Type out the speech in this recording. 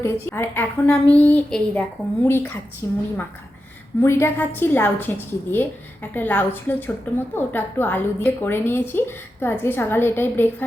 উঠেছি। আর এখন আমি এই দেখো মুড়ি খাচ্ছি, মুড়ি মাখা। মুড়িটা খাচ্ছি লাউ ছেঁচকি দিয়ে। একটা লাউ ছিল ছোট্ট মতো, ওটা একটু আলু দিয়ে করে নিয়েছি। তো আজকে সকালে এটাই ব্রেকফাস্ট।